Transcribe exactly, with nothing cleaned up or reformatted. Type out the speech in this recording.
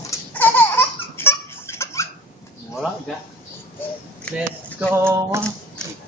Wala ga. Let's go.